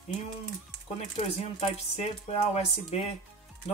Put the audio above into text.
E um conectorzinho Type-C para USB.